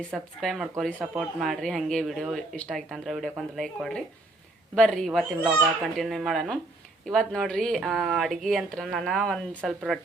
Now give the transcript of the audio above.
Subscribe ಮಾಡ್ಕೊರಿ, support ಮಾಡಿರಿ. ಹಾಗೆ ವಿಡಿಯೋ ಇಷ್ಟ ಆಗಿತ್ತಂದ್ರೆ ವಿಡಿಯೋಕ್ಕೊಂದು ಲೈಕ್ ಕೊಡ್ರಿ. ಬರ್ರಿ, ಇವತ್ತಿನ ವ್ಲಾಗ ಕಂಟಿನ್ಯೂ ಮಾಡೋಣ. ಇವತ್ತು ನೋಡ್ರಿ, ಅಡುಗೆ ಅಂತ ನಾನು ಒಂದು ಸ್ವಲ್ಪ ರೊಟ್ಟಿ.